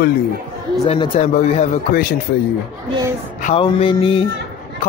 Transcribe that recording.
Zanethemba, we have a question for you. Yes. How many